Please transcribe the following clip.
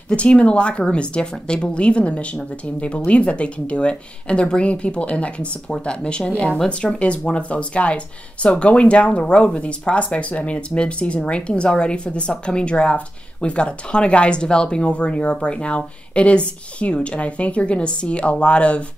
The team in the locker room is different. They believe in the mission of the team. They believe that they can do it, and they're bringing people in that can support that mission. And Lidstrom is one of those guys. So going down the road with these prospects, I mean, it's mid-season rankings already for this upcoming draft. We've got a ton of guys developing over in Europe right now. It is huge, and I think you're going to see a lot of